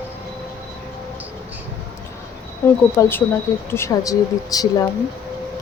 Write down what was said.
আমি গোপাল সোনাকে একটু সাজিয়ে দিচ্ছিলাম।